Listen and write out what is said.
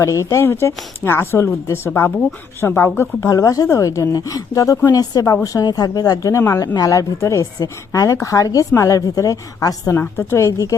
এটাই হচ্ছে আসল উদ্দেশ্য। বাবুকে খুব ভালোবাসে তো, ওই জন্যে যতক্ষণ এসছে বাবুর সঙ্গে থাকবে, তার জন্য মেলার ভিতরে এসছে, নাহলে হারগিস মেলার ভিতরে আসতো না। তো এইদিকে।